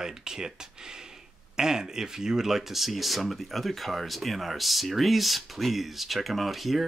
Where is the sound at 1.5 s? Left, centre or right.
Centre.